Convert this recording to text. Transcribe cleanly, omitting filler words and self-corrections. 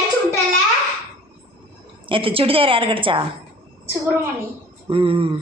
சுட்டல. நேற்று சுடிதார் யாருக்கு அடிச்சா? சுப்பிரமணி. ம்.